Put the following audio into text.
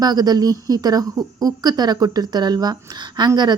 ಭಾಗದಲ್ಲಿ ಈ ಥರ ಹುಕ್ ಥರ ಕೊಟ್ಟಿರ್ತಾರಲ್ವ, ಹ್ಯಾಂಗರ್.